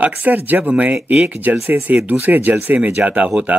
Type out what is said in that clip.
अक्सर जब मैं एक जलसे से दूसरे जलसे में जाता होता।